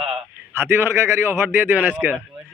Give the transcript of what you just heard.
হাতি মার্কা গাড়ি অফার দিয়ে দিবেন আজকে।